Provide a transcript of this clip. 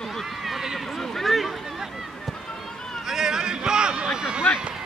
Allez, allez, pas.